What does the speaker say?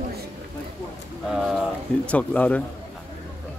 You talk louder.